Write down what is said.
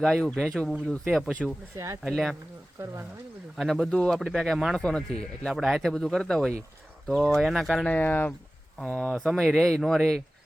ગાયું, ભેંસું બધું છે પશુ. એટલે કરવાનું હોય ને બધું. અને બધું આપણી પાસે કાંઈ માણસો નથી, એટલે આપણે હાથે બધું કરતા હોઈએ તો એના કારણે સમય રહે ન રહે.